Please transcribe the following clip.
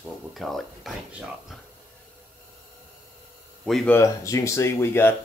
What we'll call it, paint shop. We've, as you can see, we got